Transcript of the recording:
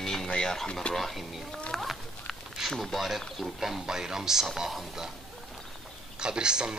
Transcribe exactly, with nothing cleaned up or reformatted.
Ve ya Erhamer Rahimin. Şu mübarek kurban bayram sabahında kabristan.